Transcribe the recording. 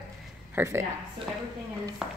Perfect. Yeah, so everything is.